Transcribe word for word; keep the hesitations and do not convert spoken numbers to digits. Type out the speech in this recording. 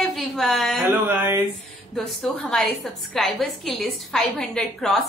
Everyone. Hello guys. दोस्तों, हमारे subscribers की लिस्ट पाँच सौ क्रॉस।